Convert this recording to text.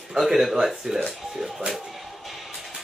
Okay then, right, see you later. See you, bye.